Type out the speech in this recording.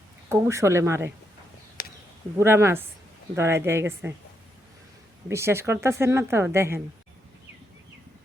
কৌশলে মারে। গুড়া মাছ ধরাই দিয়ে গেছে। বিশ্বাস করতেছেন না তো? দেখেন।